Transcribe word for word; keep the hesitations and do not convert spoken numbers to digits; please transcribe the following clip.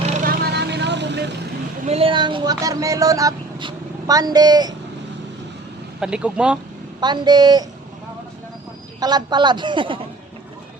Kasama namin, oh, bumi- bumili ng watermelon at pande Pandikog mo? Pande palad-palad.